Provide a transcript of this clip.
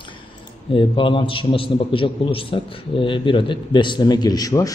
Bağlantı şemasına bakacak olursak bir adet besleme girişi var.